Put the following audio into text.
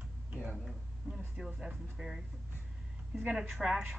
Yeah, I know. I'm gonna steal his essence berries. He's got a trash.